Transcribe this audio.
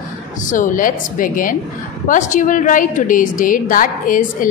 So let's begin. First you will write today's date, that is